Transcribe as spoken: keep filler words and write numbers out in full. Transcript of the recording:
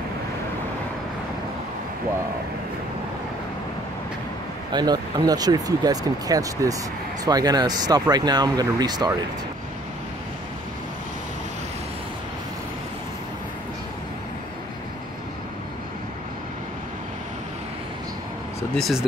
Wow. I not, I'm not sure if you guys can catch this, so I'm gonna stop right now. I'm gonna restart it. So this is the